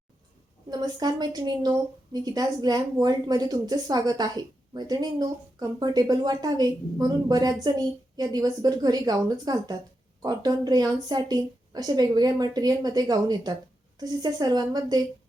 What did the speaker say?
नमस्कार मैत्रिणींनो, निकिताज ग्लॅम वर्ल्डमध्ये तुमचं स्वागत आहे. मैत्रिणींनो, कम्फर्टेबल वाटावे म्हणून बऱ्याच जणी या दिवसभर घरी गाऊनच घालतात. Cotton, rayon, satin अशा वेगवेगळ्या मटेरियलमध्ये गाऊन येतात. तसेच या सर्वांमध्ये.